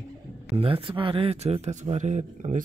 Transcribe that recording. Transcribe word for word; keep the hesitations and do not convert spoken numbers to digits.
And that's about it, dude. That's about it. At least.